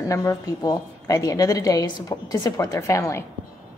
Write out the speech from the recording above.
Number of people by the end of the day to support their family.